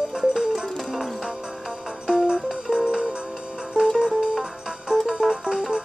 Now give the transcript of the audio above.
(no speech)